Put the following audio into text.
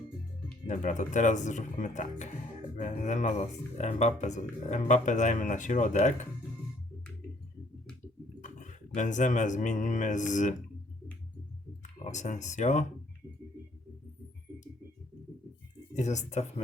Dobra, to teraz zróbmy tak. Benzema, Mbappe dajmy na środek. Benzemę zmienimy z Asensio. I zostawmy.